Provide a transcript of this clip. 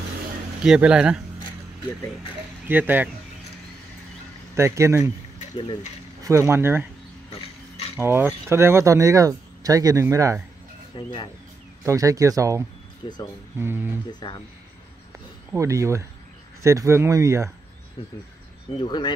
เกียร์เป็นไรนะ เกียร์แตก เกียร์แตก แตกเกียร์หนึ่ง เกียร์หนึ่ง เฟืองมันใช่ไหม ครับ อ๋อแสดงว่าตอนนี้ก็ใช้เกียร์หนึ่งไม่ได้ ใช้ไม่ได้ ต้องใช้เกียร์สอง เกียร์สองเกียร์สาม โอ้ดีเว้ยเศษเฟืองไม่มีอ่ะ มันอยู่ข้างใน